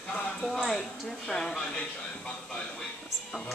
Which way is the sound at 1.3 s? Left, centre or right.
Centre.